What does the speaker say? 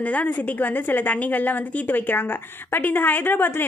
வந்து தான் அந்த சிட்டிக்கு வந்து சில தண்ணிகள்லாம் வந்து தீர்த்து வைக்கிறாங்க. பட் இந்த ஹைதராபாத்தில்.